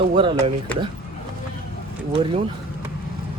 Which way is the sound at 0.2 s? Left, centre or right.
Centre.